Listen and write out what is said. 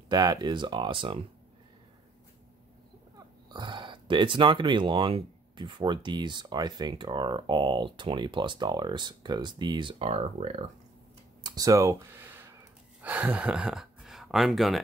That is awesome. It's not going to be long before these, I think, are all 20 plus dollars, because these are rare. So I'm going to